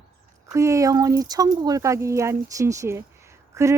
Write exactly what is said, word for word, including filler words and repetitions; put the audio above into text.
그의 영혼이 천국을 가기 위한 진실, 그를.